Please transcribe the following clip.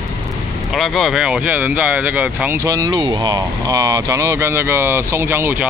好了，各位朋友，我现在人在这个长春路哈啊，长春路跟这个松江路交。